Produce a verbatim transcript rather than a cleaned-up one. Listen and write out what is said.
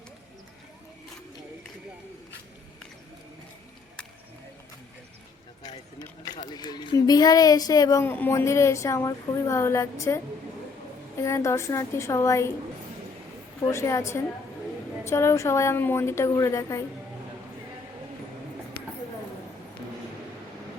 বিহারে এসে এবং মন্দিরে এসে আমার খুবই ভালো লাগছে। এখানে দর্শনার্থী সবাই বসে আছেন। চলো সবাই আমি মন্দিরটা ঘুরে দেখাই।